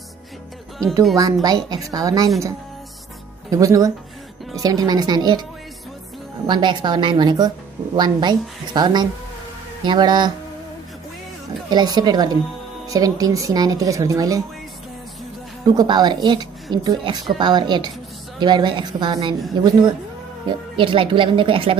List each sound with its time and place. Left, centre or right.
1.1 s a woman's voice: centre
3.4 s a woman's voice: centre
6.4 s a woman's voice: centre
11.7 s a woman's voice: centre
15.6 s a woman's voice: centre